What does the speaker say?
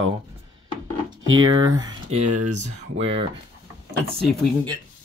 Here is where, let's see if we can get